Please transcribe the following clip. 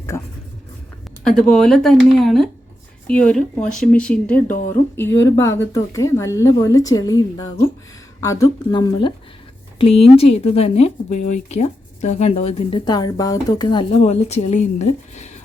അതുപോലെ തന്നെയാണ് ഈ ഒരു വാഷിംഗ് മെഷീന്റെ ഡോറും. ഈ ഒരു ഭാഗത്തൊക്കെ നല്ലപോലെ ചെളി ഉണ്ടാകും. അതും നമ്മൾ ക്ലീൻ ചെയ്ത് തന്നെ ഉപയോഗിക്കുക. കണ്ടോ, ഇതിന്റെ താഴ്ഭാഗത്തൊക്കെ നല്ലപോലെ ചെളിയുണ്ട്.